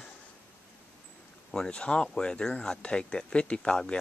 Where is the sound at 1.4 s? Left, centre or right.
Centre.